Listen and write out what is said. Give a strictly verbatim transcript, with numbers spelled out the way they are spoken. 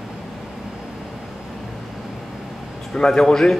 Tu peux m'interroger?